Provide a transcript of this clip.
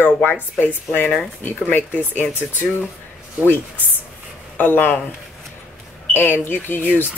A white space planner, you can make this into 2 weeks alone, and you can use